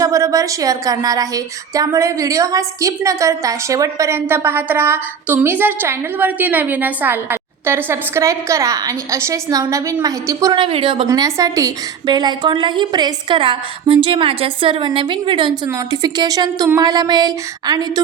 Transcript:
बरोबर शेअर करणार आहे. त्यामुळे व्हिडिओ हा स्किप न करता शेवटपर्यंत पाहत राहा. तुम्ही जर चॅनलवरती नवीन असाल तर सबस्क्राईब करा आणि असेच नवनवीन माहितीपूर्ण व्हिडिओ बघण्यासाठी बेल आयकॉनलाही प्रेस करा, म्हणजे माझ्या सर्व नवीन व्हिडिओंचं नोटिफिकेशन तुम्हाला मिळेल आणि.